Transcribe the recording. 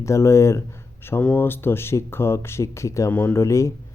বিদ্যালয়ের সমস্ত শিক্ষক শিক্ষিকা মণ্ডলী।